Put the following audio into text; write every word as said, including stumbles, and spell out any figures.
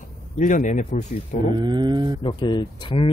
일 년 내내 볼 수 있도록 음. 이렇게 장미.